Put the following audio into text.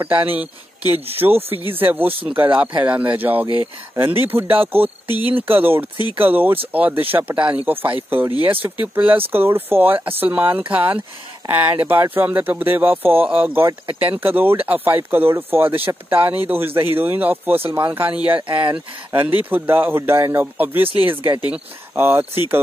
Patani के जो fees है वो सुनकर आप हैरान रह जाओगे। रणदीप हुड्डा को 3 करोड़, 3 करोड़ और दिशा पटानी को 5 crore. Yes, 50 plus crore for Salman Khan and apart from the Prabhudeva for got 10 crore, 5 crore for Disha Patani, who is the heroine of Salman Khan here, and Randeep Hooda and obviously he's getting 3 crore.